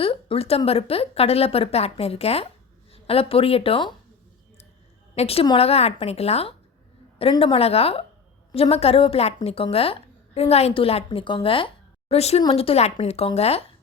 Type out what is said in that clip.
உளுத்தம்பருப்பு, கடலைப்பருப்பு ஆட் பண்ணியிருக்கேன். நல்லா பொரியட்டும். நெக்ஸ்ட்டு மிளகா ஆட் பண்ணிக்கலாம். 2 மிளகா, கொஞ்சமாக கருவேப்பிலை ஆட் பண்ணிக்கோங்க. பெருங்காயம் தூள் ஆட் பண்ணிக்கோங்க. ஒரு ஸ்பூன் மஞ்சத்தூள் ஆட் பண்ணிக்கோங்க.